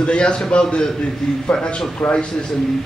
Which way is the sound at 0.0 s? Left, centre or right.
Left.